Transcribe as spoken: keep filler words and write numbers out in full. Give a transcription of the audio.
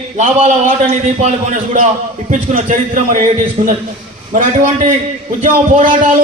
లాభాల వాటాని దీపావళి బోనస్ కూడా ఇప్పించుకున్న చరిత్ర మరి ఏఐటీయూసీకున్నది. మరి అటువంటి ఉద్యమ పోరాటాలు.